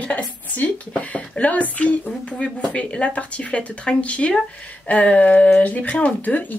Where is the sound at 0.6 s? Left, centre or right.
Left.